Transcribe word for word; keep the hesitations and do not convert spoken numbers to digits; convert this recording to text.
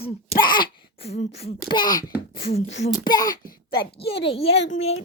Be, be, be, ben yere.